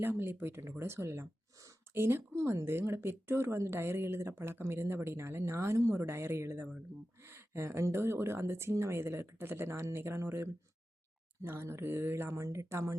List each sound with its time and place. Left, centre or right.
0.0 s speech: right